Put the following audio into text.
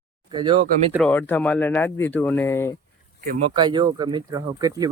કે જો કે મિત્રો, અડધા માલને નાખી દીધું અને કે મકાઈ જો કે મિત્રો, હવે કેટલી.